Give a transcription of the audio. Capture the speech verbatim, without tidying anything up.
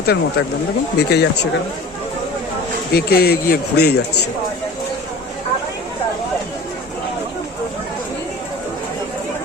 মতো একদম দেখুন বেঁকে যাচ্ছে কেন, বেঁকে গিয়ে ঘুরে যাচ্ছে।